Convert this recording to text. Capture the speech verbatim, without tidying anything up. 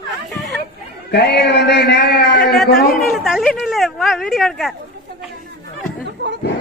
கைகள் வந்து நேராக இருக்கணும். தள்ளி நில்லு, தள்ளி நில்லு, வா வீடியோ எடுக்க.